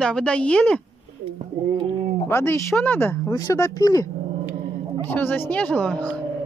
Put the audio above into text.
Да, вы доели? Воды еще надо? Вы все допили? Все заснежило?